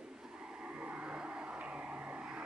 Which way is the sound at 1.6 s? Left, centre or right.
Right.